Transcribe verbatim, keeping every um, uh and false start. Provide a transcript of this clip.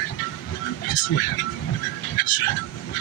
I swear. I swear.